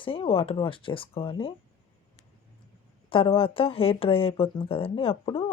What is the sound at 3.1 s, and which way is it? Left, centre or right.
Speech, left.